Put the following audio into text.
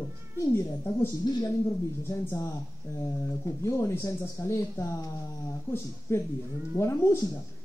In diretta, così, quindi all'improvviso, senza copione, senza scaletta, così, per dire, buona musica.